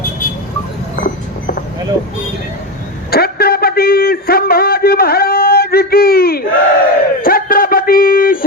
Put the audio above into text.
छत्रपती संभाजी महाराज की, छत्रपती.